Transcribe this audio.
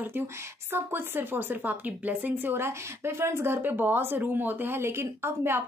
करती हूँ। सब कुछ सिर्फ और सिर्फ आपकी ब्लेसिंग से हो रहा है। भाई फ्रेंड्स, घर पे बहुत से रूम होते हैं, लेकिन अब मैं आपको